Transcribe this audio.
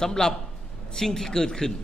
ສຳລັບສິ່ງທີ່ເກີດຂຶ້ນ.